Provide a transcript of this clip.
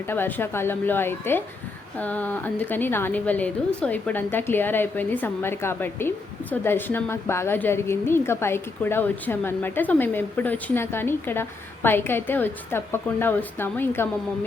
వర్షాకాలంలో అయితే, అందుకని రానివ్వలేదు. సో ఇప్పుడు అంతా క్లియర్ అయిపోయింది సమ్మర్ కాబట్టి. సో దర్శనం మాకు బాగా జరిగింది. ఇంకా పైకి కూడా వచ్చామన్నమాట. సో మేము ఎప్పుడు వచ్చినా కానీ ఇక్కడ పైకి అయితే వచ్చి తప్పకుండా వస్తాము. ఇంకా మా మమ్మీ.